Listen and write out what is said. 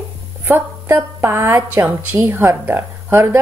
ફક્ત 5 ચમચી હળદર. હળદર.